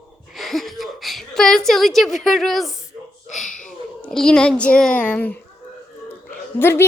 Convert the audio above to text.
Pose challenge yapıyoruz. Lina'cığım. Dur bir.